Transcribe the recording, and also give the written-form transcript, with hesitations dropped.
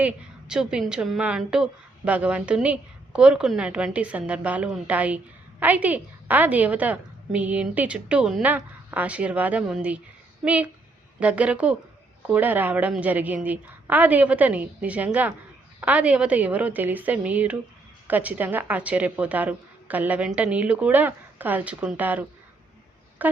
చూపించమ్మా అంటూ భగవంతుణ్ణి కోరుకున్నటువంటి సందర్భాలు ఉంటాయి. అయితే ఆ దేవత మీ ఇంటి చుట్టూ ఉన్న ఆశీర్వాదం ఉంది, మీ దగ్గరకు కూడా రావడం జరిగింది. ఆ దేవతని నిజంగా ఆ దేవత ఎవరో తెలిస్తే మీరు ఖచ్చితంగా ఆశ్చర్యపోతారు. కళ్ళ వెంట నీళ్లు కూడా కాల్చుకుంటారు.